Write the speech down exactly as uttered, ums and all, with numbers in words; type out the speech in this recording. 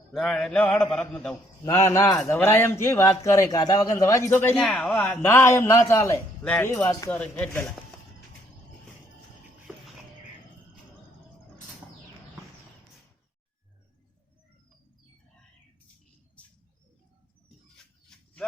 લે એટલે હાડો ભરત ને દઉં. ના ના, જવરાય એમ કેવી વાત કરે, ગાધા વગર જવા દીધો કઈ? લે, હવે આ- ના, એમ ના ચાલે. લે. કેવી વાત કરે, હેડ પેલા.